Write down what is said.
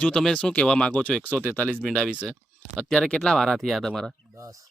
બીજું તમે શું કહેવા માંગો છો 143 ભીંડા વિશે? અત્યારે કેટલા વારા થયા તમારા? 10.